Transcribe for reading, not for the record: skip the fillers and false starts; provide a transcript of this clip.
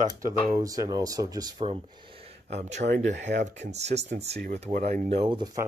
Effect of those, and also just from trying to have consistency with what I know the